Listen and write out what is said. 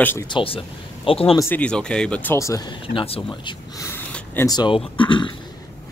Especially Tulsa. Oklahoma City's okay, but Tulsa, not so much. And so